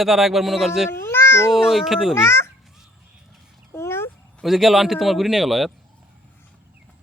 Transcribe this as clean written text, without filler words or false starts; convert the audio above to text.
তারা একবার মনে কর যে ওই খেতে যাবি। ওই যে গেল আন্টি, তোমার ঘুরে নিয়ে গেল।